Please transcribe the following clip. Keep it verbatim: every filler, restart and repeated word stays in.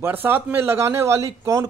बरसात में लगाने वाली कौन।